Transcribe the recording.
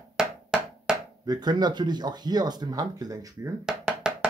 Wir können natürlich auch hier aus dem Handgelenk spielen.